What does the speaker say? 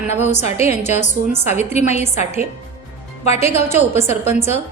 अण्णाभाऊ साठे यांच्या सून सावित्रीमाई साठे, वाटेगावच्या उपसरपंच.